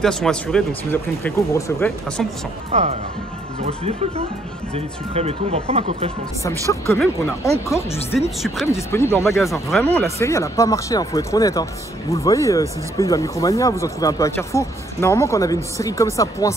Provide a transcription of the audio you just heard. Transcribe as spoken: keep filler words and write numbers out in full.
Sont assurés, donc si vous avez pris une préco, vous recevrez à cent pour cent. Ah, ils ont reçu des trucs, hein. Zénith Suprême et tout, on va prendre un coffret, je pense. Ça me choque quand même qu'on a encore du Zénith Suprême disponible en magasin. Vraiment, la série, elle a pas marché, hein, faut être honnête. Hein. Vous le voyez, c'est disponible à Micromania, vous en trouvez un peu à Carrefour. Normalement, quand on avait une série comme ça, point.